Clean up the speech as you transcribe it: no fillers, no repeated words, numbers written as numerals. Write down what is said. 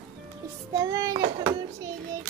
İşte böyle hamur şeyleri.